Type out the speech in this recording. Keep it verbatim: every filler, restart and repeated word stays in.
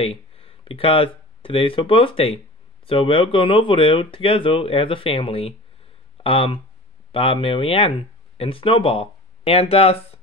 Because today's her birthday. So we're going over there together as a family. Um, Bob, Marianne, and Snowball. And us.